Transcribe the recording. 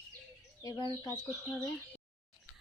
এবার কাজ করতে হবে।